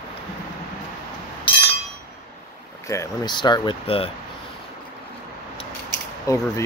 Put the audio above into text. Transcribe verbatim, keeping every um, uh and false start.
Okay, let me start with the overview.